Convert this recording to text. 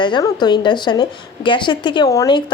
জানো তো, ইন্ডাকশানে গ্যাসের থেকে অনেক।